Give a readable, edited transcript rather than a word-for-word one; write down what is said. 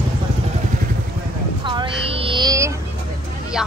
ཚ་རེ། ཡ།